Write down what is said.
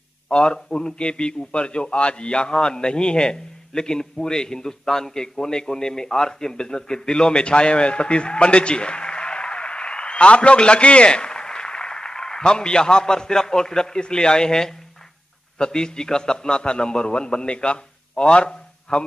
और उनके भी ऊपर जो आज यहां नहीं है, लेकिन पूरे हिंदुस्तान के कोने कोने में आरसीएम बिजनेस के दिलों में छाए हुए सतीश पंडित जी हैं। आप लोग लकी हैं। हम यहां पर सिर्फ और सिर्फ इसलिए आए हैं, सतीश जी का सपना था नंबर 1 बनने का, और हम।